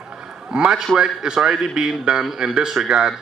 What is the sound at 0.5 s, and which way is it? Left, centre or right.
A man's voice, right.